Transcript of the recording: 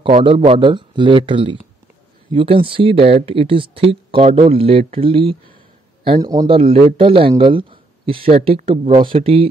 Caudal border laterally. You can see that it is thick caudolaterally, and on the lateral angle ischiatic tuberosity